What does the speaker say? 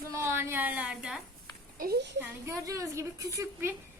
Olan yerlerden. Yani gördüğünüz gibi küçük bir